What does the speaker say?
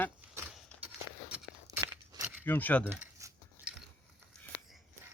Yumuşadı.